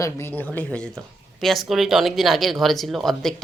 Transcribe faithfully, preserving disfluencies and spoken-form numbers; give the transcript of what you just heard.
বিন হলেই হয়ে যেত। পেঁয়াজ কলিটা অনেকদিন আগের ঘরে ছিল, অর্ধেকটা।